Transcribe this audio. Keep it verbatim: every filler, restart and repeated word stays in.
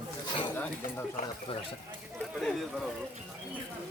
ಇಲ್ಲಿಂದ.